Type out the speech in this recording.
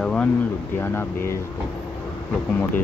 Ludhiana based locomotive.